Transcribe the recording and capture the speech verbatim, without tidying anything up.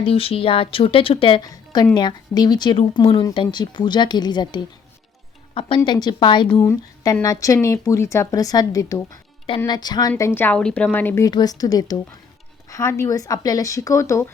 दिवशी या छोट्या छोट्या कन्या देवीचे रूप म्हणून त्यांची पूजा केली जाते. आपण त्यांचे पाय धुवून त्यांना चणे पुरीचा प्रसाद देतो. त्यांना छान त्यांच्या आवडीप्रमाणे भेटवस्तू देतो. हा दिवस आपल्याला शिकवतो.